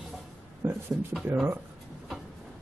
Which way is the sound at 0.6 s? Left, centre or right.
Right.